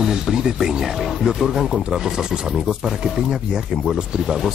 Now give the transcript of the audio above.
El PRI de Peña. Le otorgan contratos a sus amigos para que Peña viaje en vuelos privados.